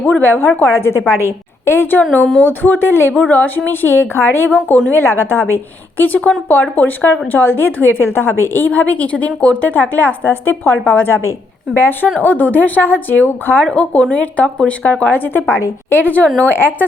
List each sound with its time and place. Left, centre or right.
0.0 s a woman's voice: left
13.7 s a woman's voice: centre